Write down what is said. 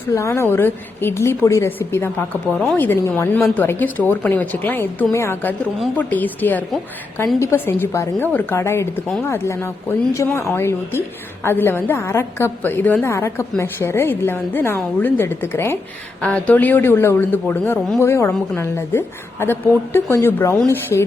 யூஸ்ஃபுல்லான ஒரு இட்லி பொடி ரெசிபி தான் பார்க்க போகிறோம். இதை நீங்கள் 1 மந்த் வரைக்கும் ஸ்டோர் பண்ணி வச்சுக்கலாம். எதுவுமே ஆகாது, ரொம்ப டேஸ்டியாக இருக்கும். கண்டிப்பாக செஞ்சு பாருங்கள். ஒரு கடாய் எடுத்துக்கோங்க. அதில் நான் கொஞ்சமாக ஆயில் ஊற்றி அதில் வந்து அரை கப், இது வந்து அரை கப் மெஷரு. இதில் வந்து நான் உளுந்து எடுத்துக்கிறேன். தொலியோடி உள்ள உளுந்து போடுங்க, ரொம்பவே உடம்புக்கு நல்லது. அதை போட்டு கொஞ்சம் ப்ரௌனிஷ் ஷேட்.